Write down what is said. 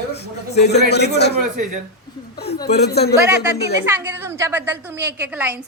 सेजल, परत सांग. परत सांग. बरं, आता तिने सांगितलं तुमच्याबद्दल, तुम्ही एक एक लाईन.